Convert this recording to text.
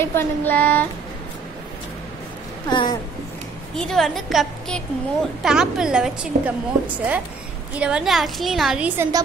பண்ணுங்களேன். இது வந்து கப் கேக் பேப்பரில் வச்சிருக்க மோட்ஸு. இதை வந்து ஆக்சுவலி நான் ரீசெண்டாக.